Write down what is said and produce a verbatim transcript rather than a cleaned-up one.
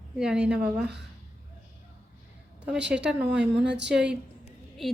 জানি না বাবা, তবে সেটা নয়, মনে হচ্ছে ওই।